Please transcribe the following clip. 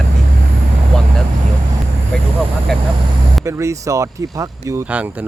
วังน้ำเขียว ไปดูห้องพักกันครับ เป็นรีสอร์ทที่พักอยู่ข้างถนน